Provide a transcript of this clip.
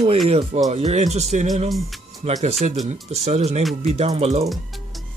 Anyway, if you're interested in them, like I said, the seller's name will be down below.